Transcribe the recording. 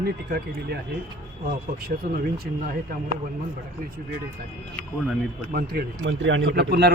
टीका केलेली आहे. पक्षाचं नवीन चिन्ह आहे, त्यामुळे वनवन भटकण्याची वेळ येत आहे. कोण अनिल पाटील? मंत्री अनिल. मंत्री अनिल पाटील. पुनर्.